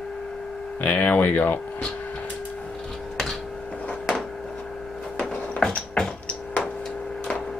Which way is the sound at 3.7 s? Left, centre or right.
Centre.